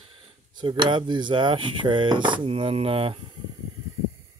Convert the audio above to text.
So grab these ashtrays and then